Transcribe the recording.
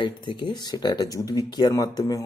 থেকে, সেটা একটা জুত বিক্রিয়ার মাধ্যমে।